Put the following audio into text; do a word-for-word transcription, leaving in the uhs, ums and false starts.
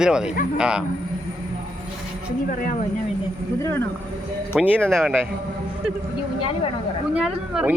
കുതിര മതി. ആ. കുഞ്ഞി പറയാവോ എന്നാ വേണ്ടേ? കുതിര വേണോ? കുഞ്ഞിനെന്നാ വേണ്ടേ? ഊഞ്ഞാല് വേണോ? ഊഞ്ഞാലെന്ന്.